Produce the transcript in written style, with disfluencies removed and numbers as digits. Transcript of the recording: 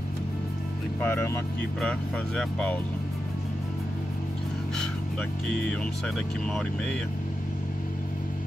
E paramos aqui para fazer a pausa. Daqui, vamos sair daqui 1h30.